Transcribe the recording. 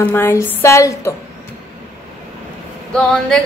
Llama El Salto, donde